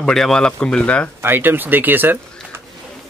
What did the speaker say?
बढ़िया माल आपको मिल रहा है। आइटम्स देखिए सर।